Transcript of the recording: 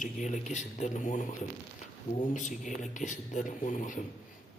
ஸ்ரீ கேளக்கிய சித்தர் நமோ நமக. ஓம் ஸ்ரீ கேளக்கிய சித்தர் நமோ நமக.